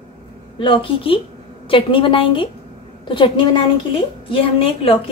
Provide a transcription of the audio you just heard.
लौकी की चटनी बनाएंगे। तो चटनी बनाने के लिए ये हमने एक लौकी